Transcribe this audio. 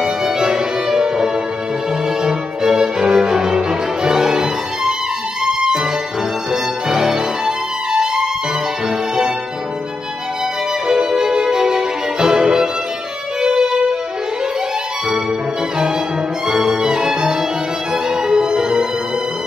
(no speech)